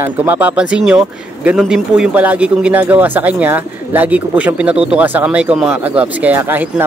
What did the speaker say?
Kung mapapansin nyo, ganun din po yung palagi kong ginagawa sa kanya. Lagi ko po siyang pinatutuka sa kamay ko mga kagwaps. Kaya kahit na